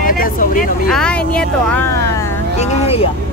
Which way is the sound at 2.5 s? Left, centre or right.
Centre.